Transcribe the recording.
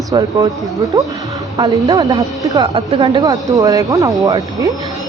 ಸ್ವಲ್ಪ ಹೊತ್ತಿದ್ಬಿಟ್ಟು ಅಲ್ಲಿಂದ ಒಂದು 10 ಗಂಟೆಗೂ 10:30ಗೂ ನಾವು ಹೊರಟ್ವಿ.